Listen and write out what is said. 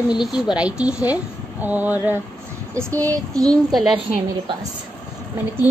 चमेली की वैरायटी है और इसके 3 कलर हैं मेरे पास। मैंने 3